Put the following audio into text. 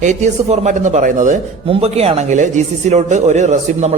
ATS format എന്ന് പറയുന്നത് മുമ്പൊക്കെ ആണെങ്കിൽ GCCയിലോട്ട് ഒരു റെസ്യൂം നമ്മൾ